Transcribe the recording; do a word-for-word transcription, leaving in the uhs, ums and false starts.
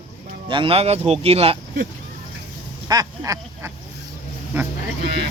อย่างน้อยก็ถูกกินละ